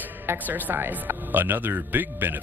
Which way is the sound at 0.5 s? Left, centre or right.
Right.